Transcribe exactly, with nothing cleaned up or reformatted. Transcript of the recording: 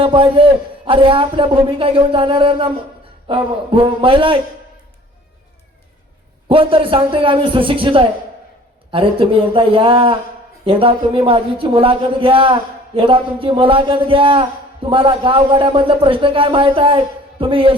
पाहिजे. अरे, ह्या आपल्या भूमिका घेऊन जाणाऱ्यांना अ, भू- महिला आहेत. कोणतरी सांगते का आम्ही सुशिक्षित आहे? अरे, तुम्ही एकदा या, एकदा तुम्ही माझीची मुलाखत घ्या, एकदा तुमची मुलाखत घ्या. तुम्हाला गावगाड्यामधले प्रश्न काय माहित आहे? तुम्ही.